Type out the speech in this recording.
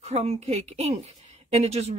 Crumbcake ink, and it just